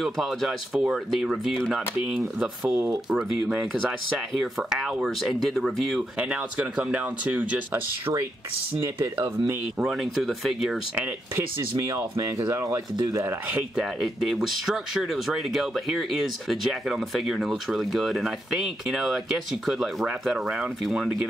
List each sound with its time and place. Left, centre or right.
0.0 s speech: centre
6.1 s speech: centre
9.1 s speech: right
9.8 s speech: centre
11.3 s speech: right
13.7 s speech: centre
20.8 s speech: centre